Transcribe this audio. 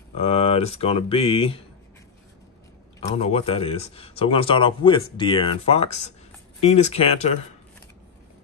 This is going to be, I don't know what that is. So we're going to start off with De'Aaron Fox, Enes Kanter,